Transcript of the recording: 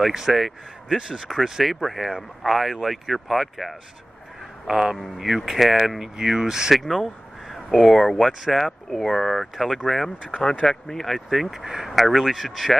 Like say, this is Chris Abraham, I like your podcast. You can use Signal or WhatsApp or Telegram to contact me, I think. I really should check.